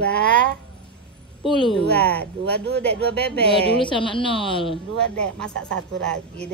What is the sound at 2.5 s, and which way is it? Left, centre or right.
Speech, right.